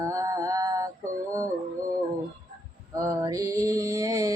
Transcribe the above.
રાખો. હરિએ.